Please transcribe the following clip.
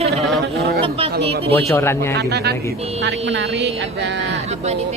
Tempatnya itu Bocorannya di mana gitu. Tarik menarik ada di Apa di.